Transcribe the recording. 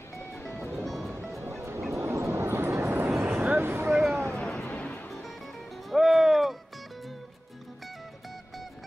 Gel buraya. Oo.